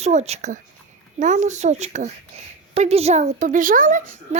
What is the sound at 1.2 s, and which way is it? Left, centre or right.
A child's voice, right.